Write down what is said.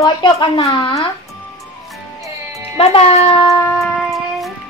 ไว้เจอกันนะ บ๊ายบาย